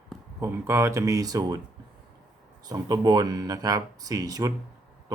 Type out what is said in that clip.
ผมก็จะมีสูตร 2 ตัวบนนะครับ 4 ชุด